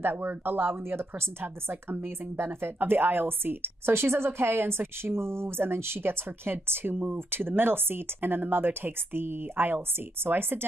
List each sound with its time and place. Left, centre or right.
0.0 s a woman's voice: right